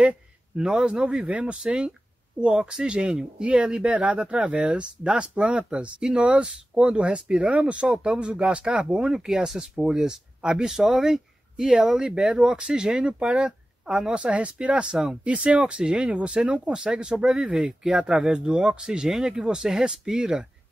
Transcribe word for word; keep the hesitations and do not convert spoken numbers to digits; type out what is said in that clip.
Nós não vivemos sem o oxigênio e é liberado através das plantas. E nós, quando respiramos, soltamos o gás carbônico que essas folhas absorvem e ela libera o oxigênio para a nossa respiração. E sem oxigênio você não consegue sobreviver, porque é através do oxigênio é que você respira.